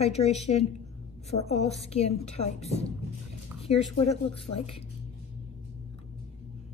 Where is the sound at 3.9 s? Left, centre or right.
Centre.